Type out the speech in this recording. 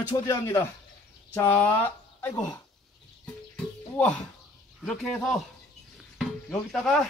초대합니다. 자, 아이고, 우와, 이렇게 해서 여기다가.